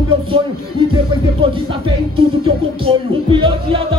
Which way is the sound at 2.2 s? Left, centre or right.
Centre.